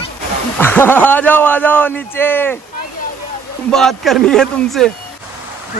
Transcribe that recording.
आ जाओ आ जाओ नीचे, बात करनी है तुमसे।